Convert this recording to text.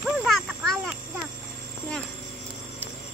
Nah.